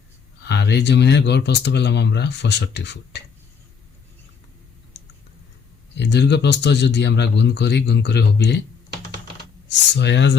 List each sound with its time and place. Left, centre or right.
0.4 s speech: left
4.9 s clicking: left
6.0 s speech: left
9.6 s speech: left